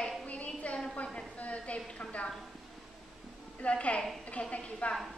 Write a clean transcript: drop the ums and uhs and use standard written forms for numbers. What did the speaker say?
We need an appointment for David to come down. Is that okay? Okay, thank you, bye.